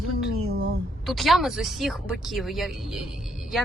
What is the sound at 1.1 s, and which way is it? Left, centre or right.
Speech, centre.